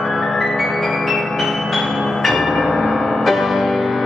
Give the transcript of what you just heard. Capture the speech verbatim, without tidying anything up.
(no speech)